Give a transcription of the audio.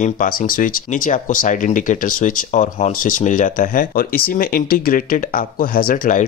Passing switch, नीचे आपको side indicator switch और हॉर्न स्विच मिल जाता है और इसी में इंटीग्रेटेड आपको हैजर्ड लाइट।